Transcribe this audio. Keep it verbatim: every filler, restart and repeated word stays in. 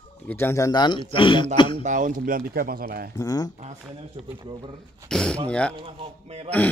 Kijang jantan. Kijang jantan tahun sembilan tiga, Bang Soleh. Heeh. A C-nya double blower. Ya. Merah.